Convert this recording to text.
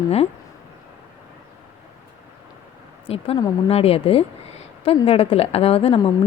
இப்போ நம்ம முன்னாடி அது இப்போ இந்த இடத்துல, அதாவது நம்ம.